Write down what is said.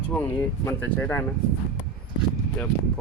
ช่วงนี้มันจะใช้ได้ไหม เดี๋ยว